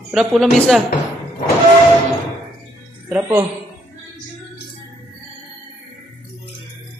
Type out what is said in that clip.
Tara po lamisa. Tara po.